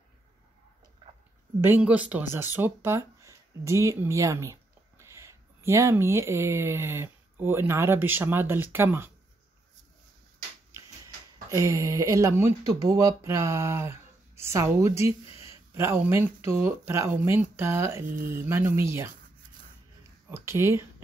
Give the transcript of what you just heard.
Bem gostosa, sopa de Miami. Miami é, ou em árabe chamada الكما. Ela é muito boa para saúde, para aumentar المنومية. Ok?